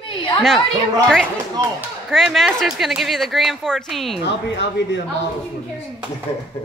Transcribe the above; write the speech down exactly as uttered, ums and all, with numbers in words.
No. Grand, Grandmaster's gonna give you the Grand fourteen. I'll be I'll be the model for this.